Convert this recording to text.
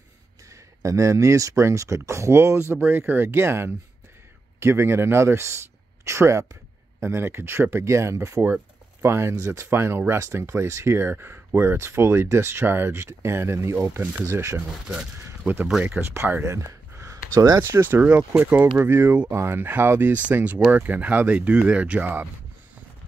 And then these springs could close the breaker again, giving it another trip, and then it could trip again before it finds its final resting place here, where it's fully discharged and in the open position with the breakers parted. So that's just a real quick overview on how these things work and how they do their job.